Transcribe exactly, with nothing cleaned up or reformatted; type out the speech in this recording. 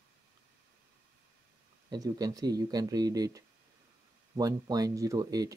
As you can see, you can read it one point zero eight.